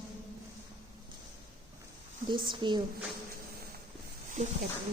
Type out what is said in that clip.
This view. Look at.